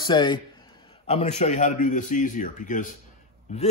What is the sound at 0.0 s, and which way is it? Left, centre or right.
A man's voice, centre.